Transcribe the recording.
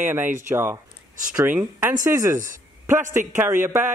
Mayonnaise jar, string and scissors, plastic carrier bag.